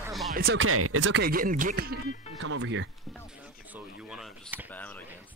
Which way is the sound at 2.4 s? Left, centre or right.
Right.